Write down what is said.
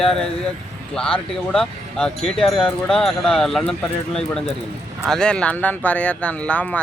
క్లారిటీగా కూడా కేటీఆర్ గారు కూడా అక్కడ లండన్ పర్యటనలో ఇవ్వడం జరిగింది. అదే లండన్ పర్యటనలో మా.